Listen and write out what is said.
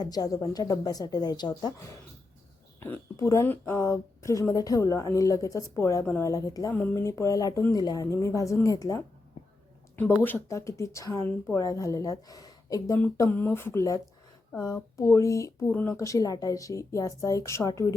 आजी आजोबांच्या डब्यासाठी द्यायच्या होत्या. पुरण फ्रीजमध्ये ठेवलं आणि लगेचच पोळ्या बनवायला घेतल्या. मम्मीने पोळ्या लाटून दिल्या आणि मी भाजून घेतल्या. बघू शकता किती छान पोळ्या झालेल्या आहेत, एकदम टम्म फुगल्यात. पोळी पूर्ण कशी लाटायची याचा एक शॉर्ट व्हिडिओ.